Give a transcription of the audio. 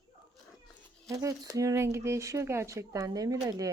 Evet, suyun rengi değişiyor gerçekten Demir Ali.